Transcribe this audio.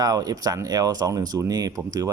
า Epson L210 นี่ผมถือว่า